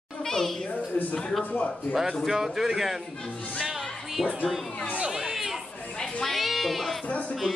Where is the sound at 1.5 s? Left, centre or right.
Left.